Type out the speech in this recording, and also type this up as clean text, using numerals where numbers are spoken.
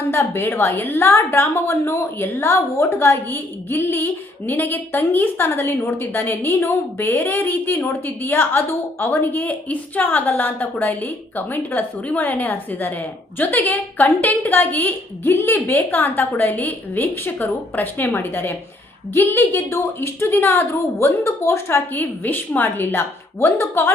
ಬೇಡವಾ? ಎಲ್ಲಾ ಡ್ರಾಮವನ್ನು ಎಲ್ಲಾ ವೋಟ್ಗಾಗಿ ಗಿಲ್ಲಿ ನಿನಗೆ ತಂಗಿ ಸ್ಥಾನದಲ್ಲಿ ನೋಡ್ತಿದ್ದಾನೆ, ನೀನು ಬೇರೆ ರೀತಿ ನೋಡ್ತಿದ್ದೀಯಾ, ಅದು ಅವನಿಗೆ ಇಷ್ಟ ಆಗಲ್ಲ ಅಂತ ಕೂಡ ಇಲ್ಲಿ ಕಮೆಂಟ್ಗಳ ಸುರಿಮಳೆನೆ ಹರಿಸಿದ್ದಾರೆ. ಜೊತೆಗೆ ಕಂಟೆಂಟ್ಗಾಗಿ ಗಿಲ್ಲಿ ಬೇಕಾ ಅಂತ ಕೂಡ ಇಲ್ಲಿ ವೀಕ್ಷಕರು ಪ್ರಶ್ನೆ ಮಾಡಿದ್ದಾರೆ. ಗಿಲ್ಲಿ ಗೆದ್ದು ಇಷ್ಟು ದಿನ ಆದ್ರೂ ಒಂದು ಪೋಸ್ಟ್ ಹಾಕಿ ವಿಶ್ ಮಾಡಲಿಲ್ಲ, ಒಂದು ಕಾಲ್.